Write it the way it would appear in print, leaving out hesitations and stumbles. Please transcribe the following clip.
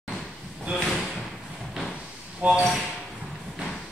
2, 3.